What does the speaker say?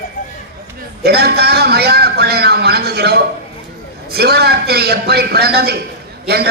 எதற்காக மயான கொள்ளை நாம் வணங்குகிறோம்? சிவராத்திரி எப்படி பிறந்தது என்ற